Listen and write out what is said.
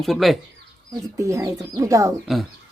ชุดเลย ว่าสิตีให้ผู้เจ้า เออ